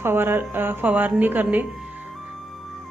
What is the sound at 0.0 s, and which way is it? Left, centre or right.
Speech, right.